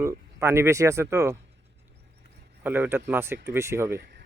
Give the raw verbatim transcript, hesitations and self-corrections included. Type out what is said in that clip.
পানি বেশি আছে তো, ফলে ওইটাতে মাছ একটু বেশি হবে।